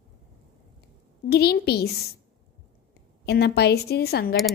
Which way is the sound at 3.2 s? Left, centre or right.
Left.